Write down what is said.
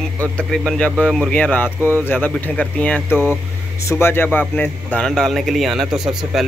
तकरीबन जब मुर्गियाँ रात को ज़्यादा बिठें करती हैं तो सुबह जब आपने दाना डालने के लिए आना तो सबसे पहले।